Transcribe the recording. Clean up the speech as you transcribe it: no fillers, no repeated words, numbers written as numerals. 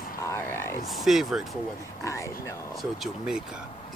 All right. We savor it for what it is. I know. So Jamaica.